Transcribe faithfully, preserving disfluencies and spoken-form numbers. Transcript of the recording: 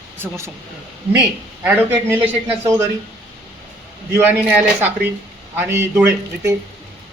समोर समोर. मी ॲडव्होकेट निलेश एकनाथ चौधरी, दिवाणी न्यायालय साक्री आणि धुळे येथे.